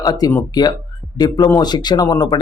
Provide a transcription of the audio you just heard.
ಅತಿ ಮುಖ್ಯ. ಡಿಪ್ಲೊಮೊ ಶಿಕ್ಷಣವನ್ನು.